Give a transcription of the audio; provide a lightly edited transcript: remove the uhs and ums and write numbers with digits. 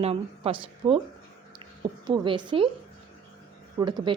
మనం పసుపు, ఉప్పు వేసి.